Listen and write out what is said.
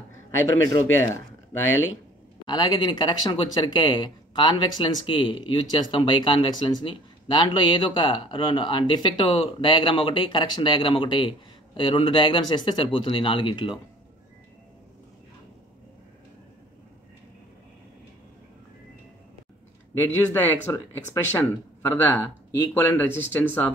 Hypermetropia రాయాలి. అలాగే దీని కరెక్షన్కి వచ్చేసరికి కాన్వెక్స్ లెన్స్కి యూజ్ చేస్తాం, బై కాన్వెక్స్ లెన్స్ని. దాంట్లో ఏదో ఒక డిఫెక్ట్ డయాగ్రామ్ ఒకటి, కరెక్షన్ డయాగ్రామ్ ఒకటి, రెండు డయాగ్రామ్స్ వేస్తే సరిపోతుంది నాలుగిట్లో. Deduce the expression for the equivalent resistance of